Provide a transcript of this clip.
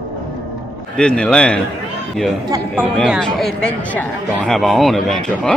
Disneyland. Yeah. California Adventure. Gonna have our own adventure.